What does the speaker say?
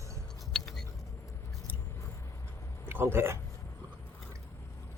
ของแท้